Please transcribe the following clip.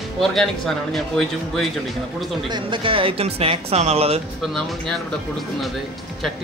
Organic സാധനമാണ് ഞാൻ ഉപയോഗിച്ചുകൊണ്ടിരിക്കുന്നത്, കൊടുത്തുകൊണ്ടിരിക്കുന്നത്. എന്തൊക്കെ ഐറ്റം സ്നാക്സ് ആണുള്ളത്? ഇപ്പം ഞാനിവിടെ കൊടുക്കുന്നത് ചട്ടി.